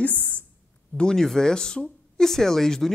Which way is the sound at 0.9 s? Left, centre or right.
Centre.